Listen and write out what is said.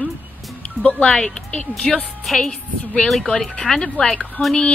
But like, it just tastes really good. It's kind of like honey.